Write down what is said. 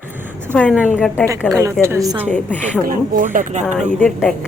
So ఫైనల్గా టెక్కలి అయితే reach అయిపోయాము. ఇదే.